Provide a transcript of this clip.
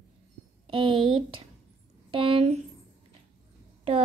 8, 10, 12.